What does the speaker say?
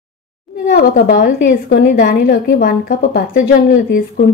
ముందుగా ఒక బౌల్ తీసుకొని దానిలోకి 1 కప్ పచ్చజొన్నలు తీసుకుంటూ.